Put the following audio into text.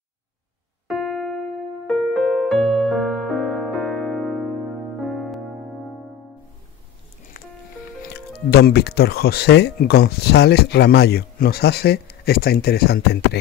Don Víctor José González Ramallo nos hace esta interesante entrega.